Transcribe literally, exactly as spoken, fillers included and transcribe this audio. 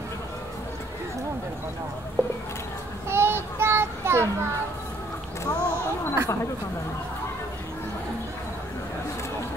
ああ、ここにもなんか入っとったんだね。